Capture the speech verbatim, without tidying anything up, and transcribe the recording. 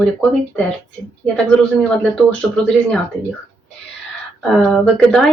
Буряковій терці. Я так зрозуміла, для того, щоб розрізняти їх. Викидає.